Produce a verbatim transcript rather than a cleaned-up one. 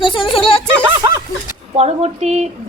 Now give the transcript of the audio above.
পেছনে চলে যাচ্ছে। পরবর্তী।